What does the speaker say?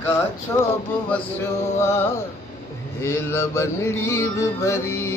ڪاڇو به وسيو آ، هيل ٻنڙي به ڀري.